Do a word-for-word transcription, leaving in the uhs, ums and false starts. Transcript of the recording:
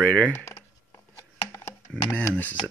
Man, this is a